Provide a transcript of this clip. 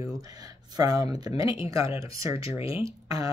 From the minute you got out of surgery.